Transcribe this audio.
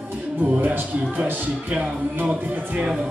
Мурашки по щекам, но ты хотела.